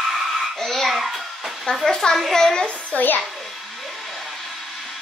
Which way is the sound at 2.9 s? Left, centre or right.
Left.